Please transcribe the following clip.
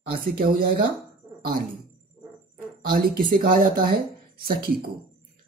आ से क्या हो जाएगा? आली। आली किसे कहा जाता है? सखी को।